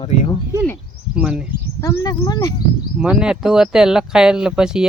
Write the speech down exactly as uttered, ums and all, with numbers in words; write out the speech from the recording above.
રહે હો. કીને? મને. તમને કે મને? મને તું અત્યારે લખાય એટલે પછી.